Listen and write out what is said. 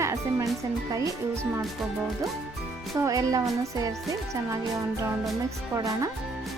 ಹಸಿಮೆಣಸಿನ್ಕಾಯಿ ಯೂಸ್ ಮಾಡ್ಕೋಬೋದು. ಸೊ ಎಲ್ಲವನ್ನು ಸೇರಿಸಿ ಚೆನ್ನಾಗಿ ಒಂದು ರೌಂಡು ಮಿಕ್ಸ್ ಕೊಡೋಣ.